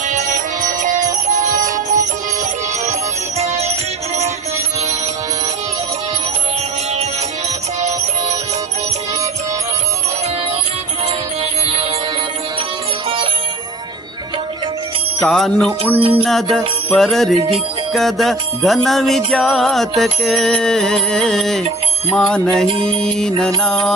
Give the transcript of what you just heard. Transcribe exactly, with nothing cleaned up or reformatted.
ತಾನು ಉಣ್ಣದ ಪರರಿಗಿಕ್ಕದ ಧನವಿಜಾತಕೆ ಮಾನಹೀನನಾ.